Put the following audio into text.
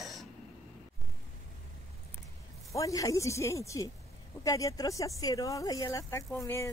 Olha aí, gente. O Caria trouxe acerola e ela tá comendo.